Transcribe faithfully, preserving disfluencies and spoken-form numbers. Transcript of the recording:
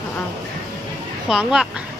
啊，黄瓜。